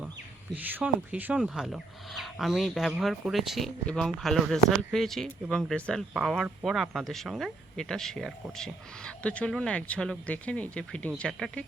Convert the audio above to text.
ভীষণ ভীষণ ভালো। আমি ব্যবহার করেছি এবং ভালো রেজাল্ট পেয়েছি এবং রেজাল্ট পাওয়ার পর আপনাদের সঙ্গে এটা শেয়ার করছি। তো চলুন এক ঝলক দেখে নিই যে ফিডিং চার্টটা ঠিক।